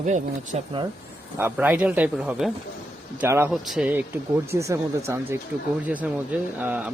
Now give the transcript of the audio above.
এবং হচ্ছে আপনার ব্রাইডাল টাইপের হবে। যারা হচ্ছে একটু গর্জিয়াসের মধ্যে চান, যে একটু গর্জিয়াসের মধ্যে।